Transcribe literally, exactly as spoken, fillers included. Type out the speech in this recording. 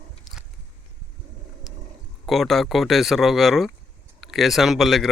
కోట కోటేశ్వరరావు గారు, కేసానుపల్లి గ్రామం.